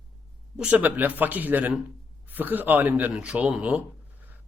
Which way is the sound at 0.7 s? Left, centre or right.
Right.